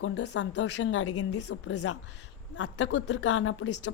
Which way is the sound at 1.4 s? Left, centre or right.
Left.